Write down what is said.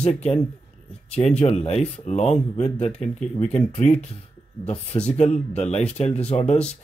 Music can change your life. Along with that, we can treat the physical, the lifestyle disorders.